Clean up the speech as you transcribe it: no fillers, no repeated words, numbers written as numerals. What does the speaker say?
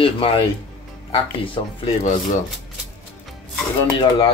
Give my ackee some flavor as well. You don't need a lot.